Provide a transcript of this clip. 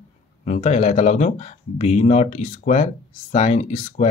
त यसलाई यता लगिदिउँ, V naught square sine square।